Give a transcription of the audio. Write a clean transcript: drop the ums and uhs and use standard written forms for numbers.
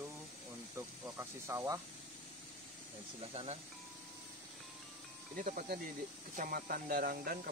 Untuk lokasi sawah yang sebelah sana. Ini tepatnya di Kecamatan Darangdan,